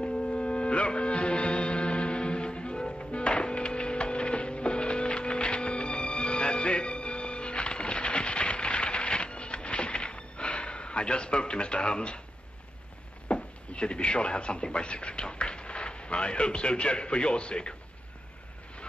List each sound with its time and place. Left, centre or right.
0.0 s music: left
13.3 s speech: left